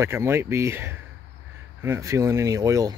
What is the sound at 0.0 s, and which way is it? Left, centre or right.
Speech, centre.